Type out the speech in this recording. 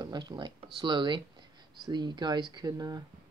Motion like slowly, so you guys can.